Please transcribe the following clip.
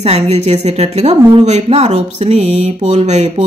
Angle చేసేటట్లుగా మూడు వైపులా ఆ రోప్స్ని పోల్.